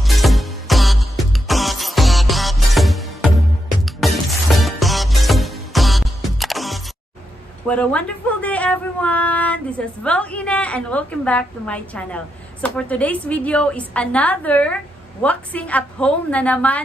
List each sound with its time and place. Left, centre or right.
0.0 s music: centre
7.6 s speech: centre